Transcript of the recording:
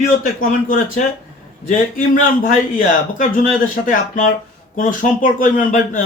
ভিডিওতে কমেন্ট করেছে যে ইমরান ভাই বোকার জুনায়েদের সাথে আপনার কোনো সম্পর্ক, ইমরান ভাই।